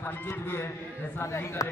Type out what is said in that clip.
परिचित भी है, ऐसा नहीं करे।